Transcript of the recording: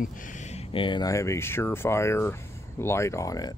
And I have a Surefire light on it.